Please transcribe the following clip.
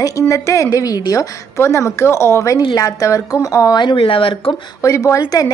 ഇന്നത്തെ എന്റെ വീഡിയോ. അപ്പോൾ നമുക്ക് ഓവൻ ഇല്ലാത്തവർക്കും ഓവൻ ഉള്ളവർക്കും ഒരുപോലെ തന്നെ.